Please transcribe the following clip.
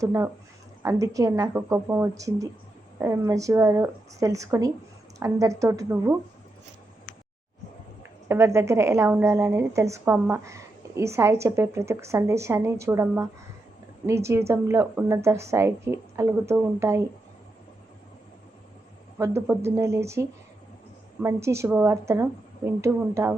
అందుకే నాకు కోపం వచ్చింది. మంచివారు తెలుసుకొని అందరితోటి నువ్వు ఎవరి దగ్గర ఎలా ఉండాలనేది తెలుసుకో అమ్మా. ఈ సాయి చెప్పే ప్రతి ఒక్క సందేశాన్ని చూడమ్మా. నీ జీవితంలో ఉన్నత స్థాయికి అలుగుతూ ఉంటాయి. పొద్దు పొద్దున్నే లేచి మంచి శుభవార్తను వింటూ ఉంటావు.